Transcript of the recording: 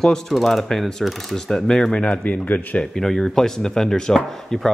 Close to a lot of painted surfaces that may or may not be in good shape. You know, you're replacing the fender, so you probably